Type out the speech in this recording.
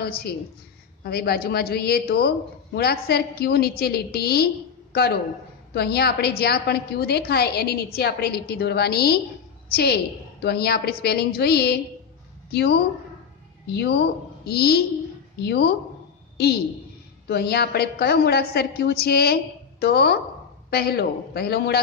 છે. હવે બાજુમાં જોઈએ તો મૂળાક્ષર ક્યુ નીચે લીટી કરો. તો અહીંયા આપણે જ્યાં પણ ક્યુ દેખાય એની નીચે આપણે લીટી દોરવાની છે. તો અહીંયા આપણે સ્પેલિંગ જોઈએ, QUEUE. તો અહીંયા આપણે કયો મૂળાક્ષર ક્યુ છે? તો પહેલો મૂળાક્ષર.